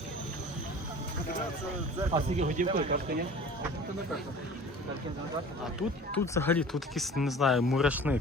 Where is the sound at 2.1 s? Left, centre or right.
Centre.